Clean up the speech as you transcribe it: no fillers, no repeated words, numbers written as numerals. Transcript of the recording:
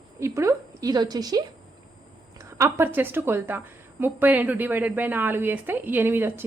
ఇప్పుడు ఇది వచ్చేసి అప్పర్ చెస్ట్ కొలత. 32 డివైడెడ్ బై 4 వేస్తే 8 వచ్చింది.